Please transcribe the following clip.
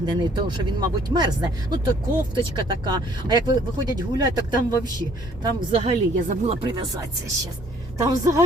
Тому що він, мабуть, мерзне. Ну, то кофточка така. А як виходять гулять, так там взагалі, я забула прив'язатися ще. Там взагалі.